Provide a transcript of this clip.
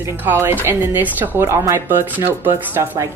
In college, and then this to hold all my books, notebooks, stuff like